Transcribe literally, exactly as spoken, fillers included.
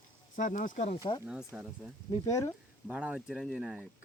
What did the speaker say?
Sir నమస్కారం sir. నమస్కారం sir. మీ పేరు? బాణావత్ చిరంజీవి నాయక్.